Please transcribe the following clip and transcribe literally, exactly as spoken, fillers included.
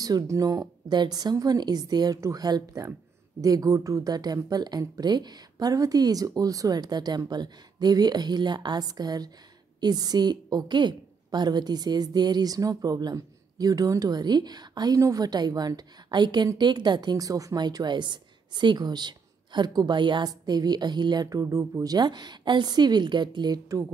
Should know that someone is there to help them. They go to the temple and pray. Parvati is also at the temple. Devi Ahilya asks her, is she okay? Parvati says, there is no problem. You don't worry. I know what I want. I can take the things of my choice. She goes. Harkubai asks Devi Ahilya to do puja, else she will get late to go.